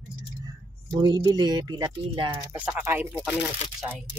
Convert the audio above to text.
Bumibili, pila-pila. Basta kakain po kami ng kutsay.